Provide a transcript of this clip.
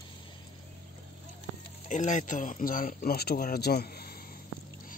এলাই তো জাল নষ্ট করার জম।